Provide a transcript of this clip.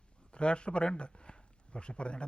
ധൃതരാഷ്ട്രർ പറയണ്ട, പക്ഷെ പറഞ്ഞിട്ട്.